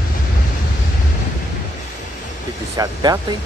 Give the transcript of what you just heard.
55-й.